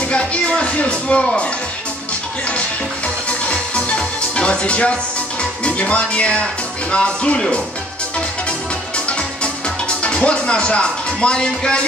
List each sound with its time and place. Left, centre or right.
0.1 s speech: left
3.4 s music: left
5.4 s speech: left
9.4 s music: centre